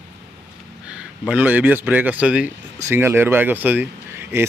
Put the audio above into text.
బండిలో ABS brake వస్తుంది, single air bag వస్తుంది.